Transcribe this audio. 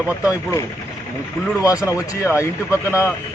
మొత్తం ఇప్పుడు కుళ్ళుడు వాసన వచ్చి ఆ ఇంటి పక్కన.